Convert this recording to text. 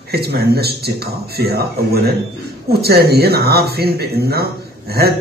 حيت ما عندناش الثقة فيها أولا، وثانيا عارفين بأن هاد.